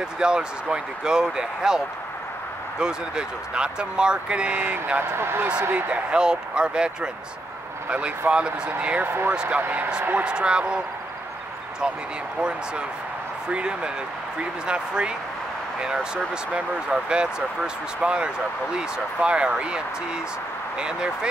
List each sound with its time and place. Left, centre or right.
0.2 s speech: centre
2.8 s speech: centre
5.1 s speech: right
5.4 s speech: centre
6.0 s speech: centre
8.3 s speech: centre
12.4 s speech: centre